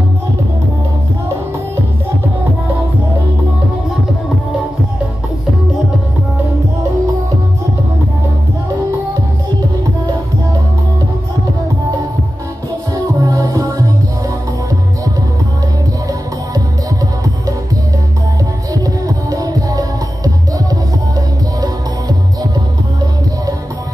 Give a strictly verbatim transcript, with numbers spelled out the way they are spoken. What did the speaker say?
It's the world falling down, down, down, falling down, down, down. But I feel only love. World is falling down, down, down, falling down, down.